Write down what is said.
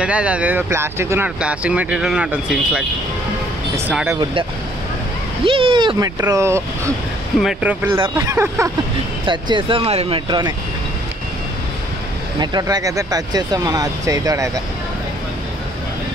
అదే అదేదో ప్లాస్టిక్ ఉన్నాడు, ప్లాస్టిక్ మెటీరియల్ ఉన్నట్టు seems like it's not a wood. ఈ metro pillar touch చేసాం మరి మెట్రోని, మెట్రో ట్రాక్ అయితే టచ్ చేసాం మన చేతితోడు అయితే.